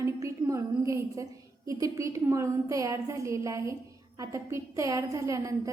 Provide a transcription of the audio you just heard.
आणि पीठ मळून घ्यायचं. इथे पीठ मळून तयार झालेलं आहे. आता पीठ तयार झाल्यानंतर.